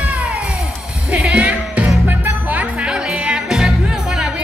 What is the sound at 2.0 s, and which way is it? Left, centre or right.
Music, right.